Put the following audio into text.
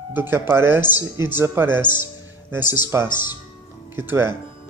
Do que aparece e desaparece nesse espaço que tu é.